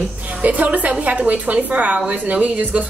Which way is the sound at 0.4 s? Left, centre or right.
Right.